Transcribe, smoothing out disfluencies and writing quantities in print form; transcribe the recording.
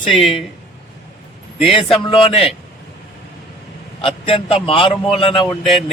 దేశంలోనే అత్యంత మారుమూలన ఉండే.